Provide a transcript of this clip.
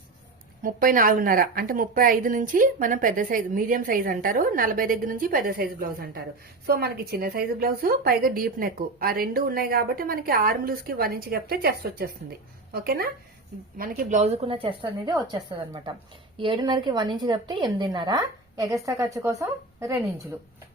34.5 అంటే 35 నుంచి మనం పెద్ద size, medium size అంటారు. 40 దగ్గర నుంచి పెద్ద సైజు బ్లౌజ్ అంటారు. సో మనకి చిన్న సైజు బ్లౌజ్ పైగా డీప్ నెక్, ఆ రెండు ఉన్నాయి కాబట్టి మనకి ఆర్మ్ లూజ్ కి 1 ఇంచ్ కప్పితే చెస్ట్ వచ్చేస్తుంది. ఓకేనా? మనకి బ్లౌజ్ కున్న చెస్ట్ అనేది వచ్చేస్తుంది అనమాట. 7.5కి 1 ఇంచ్ కప్పితే 8.5, ఎగస్ట్రా ఖర్చు కోసం 2 ఇంచులు.